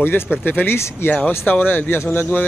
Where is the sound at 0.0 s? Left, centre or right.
Left.